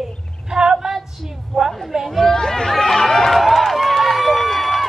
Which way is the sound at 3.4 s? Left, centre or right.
Centre.